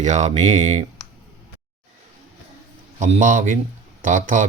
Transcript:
அம்மாவின் தாத்தா.